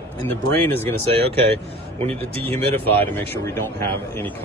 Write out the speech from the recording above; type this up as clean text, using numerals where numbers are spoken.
And the brain is going to say, okay, we need to dehumidify to make sure we don't have any